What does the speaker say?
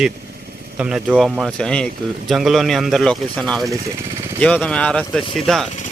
તમને જોવા મળશે. અહીં એક જંગલોની અંદર લોકેશન આવેલી છે. જેવા તમે આ રસ્તે સીધા.